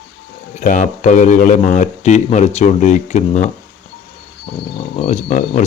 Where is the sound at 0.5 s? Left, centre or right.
Left.